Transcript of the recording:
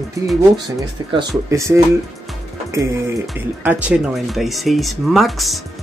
TV Box, en este caso es el H96 Max.